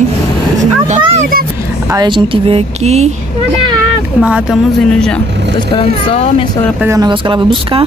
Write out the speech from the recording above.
Os meninos tá aqui. Aí a gente veio aqui. Mas já estamos indo já. Tô esperando só minha sogra pegar o negócio que ela vai buscar.